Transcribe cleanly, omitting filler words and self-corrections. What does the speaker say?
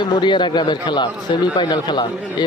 মরিয়ারা গ্রামের খেলা, সেমিফাইনাল খেলা। এই।